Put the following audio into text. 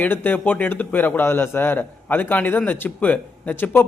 எடுத்து போட்டு எடுத்துகிட்டு போயிடக்கூடாதுல்ல சார். அதுக்காண்டி தான் இந்த சிப்பு. இந்த சிப்பை.